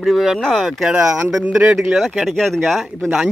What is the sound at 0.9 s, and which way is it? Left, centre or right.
Speech, centre.